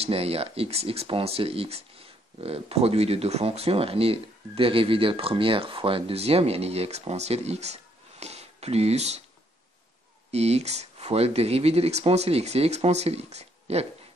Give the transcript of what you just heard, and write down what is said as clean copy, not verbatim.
شنو هي؟ X exponentielle x produit de deux fonctions، يعني dérivée ديال première fois deuxième، يعني هي exponentielle x plus x fois dérivée ديال exponentielle x هي exponentielle x، ياك؟